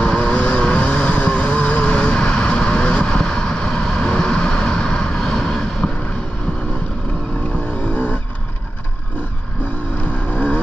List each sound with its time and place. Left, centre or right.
0.0 s vehicle: centre
7.9 s vehicle: left
10.3 s vehicle: left